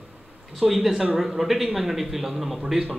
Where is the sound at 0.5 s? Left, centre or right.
Centre.